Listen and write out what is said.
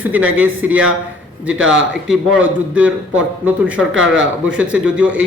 কিছুদিন আগে সিরিয়া যেটা একটি বড় যুদ্ধের পর নতুন সরকার বসেছে, যদিও এই